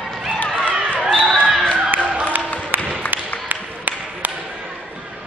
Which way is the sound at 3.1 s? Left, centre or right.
Right.